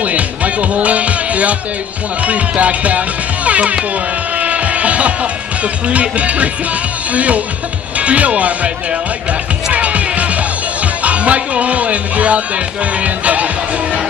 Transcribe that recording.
Michael Holland, if you're out there, you just want a free backpack, come forward. The free alarm right there. I like that. Michael Holland, if you're out there, throw your hands up or something.